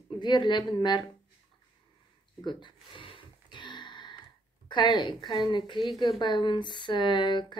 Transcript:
Wir leben mehr gut. Keine Kriege bei uns.